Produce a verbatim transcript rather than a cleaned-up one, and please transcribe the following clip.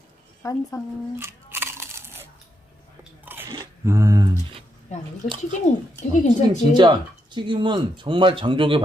완성. 음. 야, 이거 튀김 되게 튀김 괜찮지? 진짜 튀김은 정말 장족의.